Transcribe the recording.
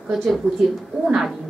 Că cel puțin una din